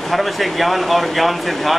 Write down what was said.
धर्म से ज्ञान और ज्ञान से ध्यान।